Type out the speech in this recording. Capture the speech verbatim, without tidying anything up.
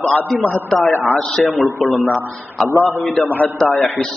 അതിമഹത്തായ ആശയം ഉൾക്കൊള്ളുന്ന അള്ളാഹുവിന്റെ മഹത്തായ ഹിസ്.